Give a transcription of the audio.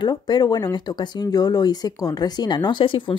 Pero bueno, en esta ocasión yo lo hice con resina. No sé si funciona.